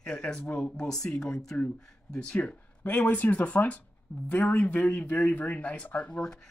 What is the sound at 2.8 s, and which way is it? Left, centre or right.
Speech, left.